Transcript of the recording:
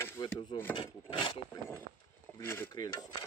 Вот в эту зону, тут вот стопы, ближе к рельсу.